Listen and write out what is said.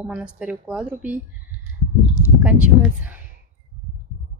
Монастырю Кладрубий заканчивается.